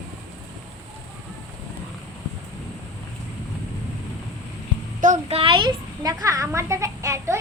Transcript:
তো গাইস দেখো, আমার দাদা এত।